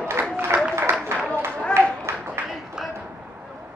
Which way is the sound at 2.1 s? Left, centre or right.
Right.